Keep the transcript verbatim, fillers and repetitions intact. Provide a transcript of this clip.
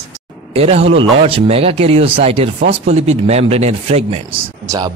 এরা হলো large মেগাক্যারিওসাইটের phospholipid মেমব্রেনের ফ্রেগমেন্টস, যা।